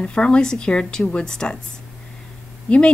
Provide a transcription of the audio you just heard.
Firmly secured to wood studs. You may